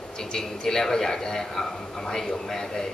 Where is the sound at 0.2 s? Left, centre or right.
Centre.